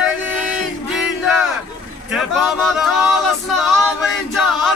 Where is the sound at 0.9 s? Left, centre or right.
Centre.